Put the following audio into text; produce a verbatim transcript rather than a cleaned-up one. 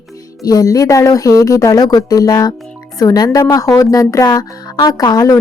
ಎಲ್ಲಿದ್ದಾಳೋ ಹೇಗಿದ್ದಾಳೋ ಗೊತ್ತಿಲ್ಲ. ಸುನಂದಮ್ಮ ಹೋದ ನಂತರ ಆ ಕಾಲು.